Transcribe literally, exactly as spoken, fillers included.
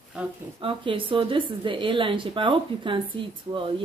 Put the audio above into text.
Okay. Okay, so this is the A-line shape. I hope you can see it well.